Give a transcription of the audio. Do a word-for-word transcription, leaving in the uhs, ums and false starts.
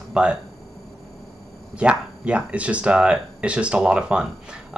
But yeah, yeah, it's just, uh, it's just a lot of fun.